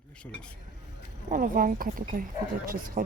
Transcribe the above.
Jeszcze raz. Malowanka tutaj widać, że schodzi.